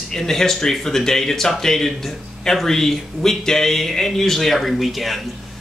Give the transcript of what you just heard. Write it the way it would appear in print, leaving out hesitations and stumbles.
In the history for the date, it's updated every weekday and usually every weekend.